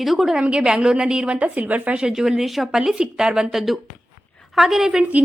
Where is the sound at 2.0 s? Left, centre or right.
Centre.